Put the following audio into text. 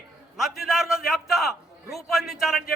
లబ్ధిదారుల జాబితా రూపొందించాలని.